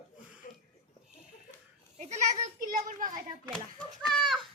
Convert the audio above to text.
इथं किल्ला पण बघायचा आपल्याला.